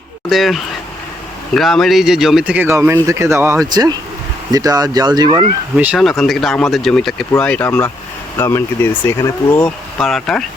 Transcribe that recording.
আমাদের গ্রামের এই যে জমি থেকে গভর্নমেন্ট থেকে দেওয়া হচ্ছে, যেটা জল জীবন মিশন, ওখান থেকে এটা আমাদের জমিটাকে পুরো এটা আমরা গভর্নমেন্টকে দিয়ে দিচ্ছি। এখানে পুরো পাড়াটার।